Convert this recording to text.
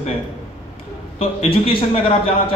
हैं। तो एजुकेशन में अगर आप जाना।